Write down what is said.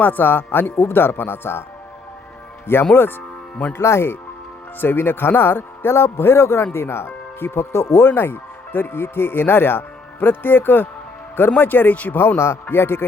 आणि उबदारपणाचा. यामुळंच म्हटलं आहे, चवीनं खाणार त्याला भैरवग्राण देणार. ही फक्त ओळ नाही, तर इथे येणाऱ्या प्रत्येक कर्मचाऱ्याची भावना या ठिकाणी.